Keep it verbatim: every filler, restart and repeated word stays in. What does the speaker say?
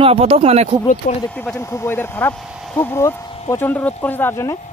আপাতত মানে খুব রোদ পড়ছে, দেখতে পাচ্ছেন খুব ওয়েদার খারাপ, খুব রোদ, প্রচণ্ড রোদ পড়ছে তার জন্য।